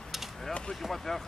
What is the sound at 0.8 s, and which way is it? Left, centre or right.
Speech, centre.